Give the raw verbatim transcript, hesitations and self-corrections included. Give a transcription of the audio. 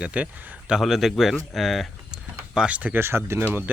তাহলে দেখবেন পাঁচ থেকে সাত দিনের মধ্যে।